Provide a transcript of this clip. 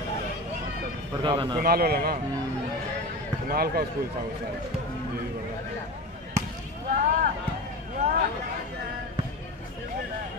बड़का खाना। कुणाल वाला ना, कुणाल का स्कूल था वो शायद, ये भी बड़का।